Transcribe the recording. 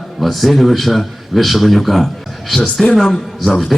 Васильовича Вишиванюка. Щасти нам завжди.